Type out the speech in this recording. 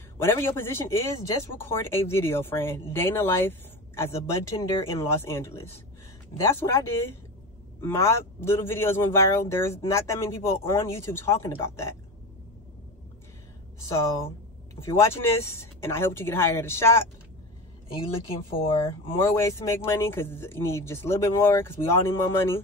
Whatever your position is, just record a video, friend. Day in the life as a budtender in Los Angeles. That's what I did. My little videos went viral. There's not that many people on YouTube talking about that. So if you're watching this and I helped you get hired at a shop and you're looking for more ways to make money because you need just a little bit more because we all need more money.